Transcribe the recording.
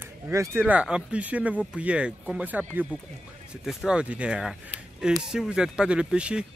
Restez là, amplifiez même vos prières. Commencez à prier beaucoup. C'est extraordinaire. Et si vous n'êtes pas dans le péché,